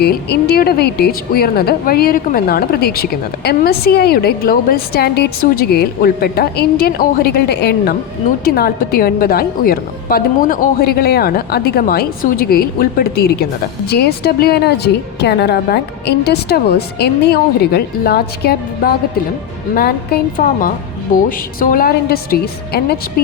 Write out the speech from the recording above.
ഇന്ത്യയുടെ വെയിറ്റേജ് ഉയർന്നത് വഴിയൊരുക്കുമെന്നാണ് പ്രതീക്ഷിക്കുന്നത്. MSCIയുടെ ഗ്ലോബൽ സ്റ്റാൻഡേർഡ് സൂചികയിൽ ഉൾപ്പെട്ട ഇന്ത്യൻ ഓഹരികളുടെ എണ്ണം 149ആയി ഉയർന്നു. 13 ഓഹരികളെയാണ് അധികമായി സൂചികയിൽ ഉൾപ്പെടുത്തിയിരിക്കുന്നത്. JSW energy, Canara bank, Indus towers എന്നീ ഓഹരികൾ ലാർജ് ക്യാപ് വിഭാഗത്തിലും Mankind pharma, Bosch, solar industries, NHP.